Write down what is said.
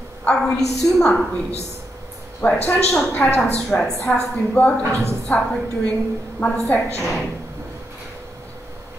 Are really Soumak weaves, where intentional pattern threads have been worked into the fabric during manufacturing.